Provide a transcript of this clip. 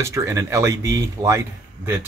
And an LED light that